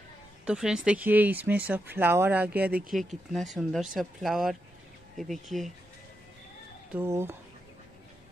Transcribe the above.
तो फ्रेंड्स देखिए इसमें सब फ्लावर आ गया, देखिए कितना सुंदर सब फ्लावर, ये देखिए। तो।